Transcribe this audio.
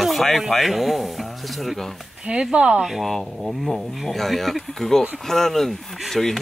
과일, 과일? 어, 세차르강. 대박. 와, 어머, 어머. 야, 그거 하나는 저기.